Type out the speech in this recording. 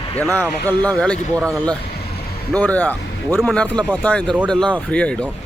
ஏன்னா மக்கள்லாம் வேலைக்கு போகிறாங்கல்ல. இன்னொரு ஒரு மணி நேரத்தில் பார்த்தா இந்த ரோடெல்லாம் ஃப்ரீ ஆகிடும்.